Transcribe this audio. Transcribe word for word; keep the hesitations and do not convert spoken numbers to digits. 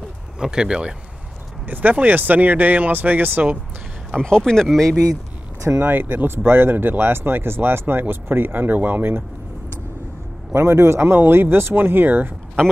Okay, Billy. It's definitely a sunnier day in Las Vegas, so I'm hoping that maybe tonight it looks brighter than it did last night, 'cause last night was pretty underwhelming. What I'm gonna do is I'm gonna leave this one here. I'm